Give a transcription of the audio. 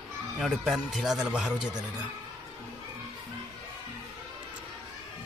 N ଗୋଟେ ପାଏନ୍ ଥିଲା, ତାହେଲେ ବାହାରୁଛେ ତାହେଲେ ଏଟା।